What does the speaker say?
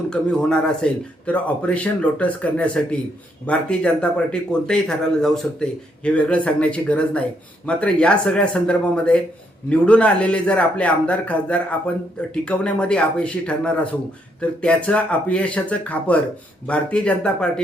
कमी होणार असेल तर ऑपरेशन लोटस करण्यासाठी भारतीय जनता पार्टी कोणत्याही थराला जाऊ शकते, हे वेगळं सांगण्याची गरज नाही. मात्र या सगळ्या संदर्भामध्ये निवडून आलेले जर आपले आमदार खासदार आपण टिकवण्यामध्ये अपयशी ठरणार असू तर त्याचं अपयशाचं खापर भारतीय जनता पार्टी.